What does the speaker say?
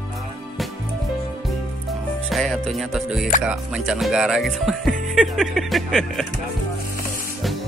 Oh, saya atunya tos dugi ka mancanegara gitu.